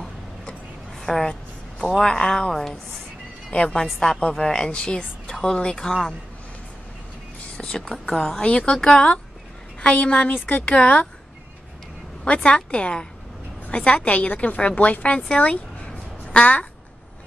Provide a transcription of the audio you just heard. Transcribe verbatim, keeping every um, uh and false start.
For four hours. We had one stopover and she's totally calm. She's such a good girl. Are you a good girl? Are you mommy's good girl? What's out there? What's out there? You looking for a boyfriend, silly? Huh?